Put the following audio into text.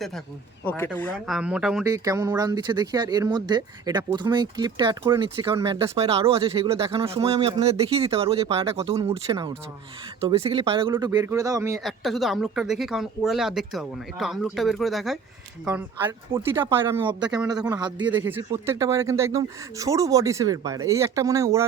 থাকুন। ওকে। পায়রাটা উড়ান। মোটামুটি কেমন উড়ান দিচ্ছে দেখি। আর এর মধ্যে এটা প্রথমেই ক্লিপটা অ্যাড করে নিচ্ছি, কারণ ম্যাড্রাস পায়রা আরও আছে, সেগুলো দেখানোর সময় আমি আপনাদের দেখিয়ে দিতে পারবো যে পায়রাটা কতক্ষণ উঠছে না উঠছে। তো বেসিক্যালি পায়রাগুলো একটু বের করে দাও, আমি একটা শুধু আমলোকটা দেখি, কারণ ওড়ালে আর দেখতে পাবো না। একটু আমলোকটা বের করে দেখাই, কারণ আর প্রতিটা পায়রা আমি of the camera যখন হাত দিয়ে দেখেছি, প্রত্যেকটা পায়রা কিন্তু একদম সরু বডি শেপের পায়রা। এই একটা মনে হয় ওড়ার।